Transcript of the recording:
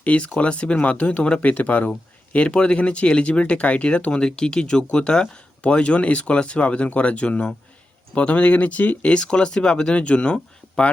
এই স্কলারশিপের মাধ্যমে তোমরা পেতে পারো। এরপরে দেখে নিচ্ছি এলিজিবিলিটি ক্রাইটেরিয়া, তোমাদের কী কী যোগ্যতা প্রয়োজন এই স্কলারশিপ আবেদন করার জন্য। প্রথমে দেখে নিচ্ছি, এই স্কলারশিপ আবেদনের জন্য।